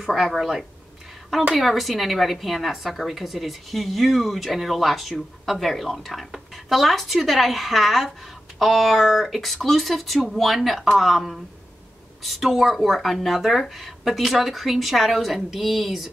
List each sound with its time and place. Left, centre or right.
0.0 s speech: centre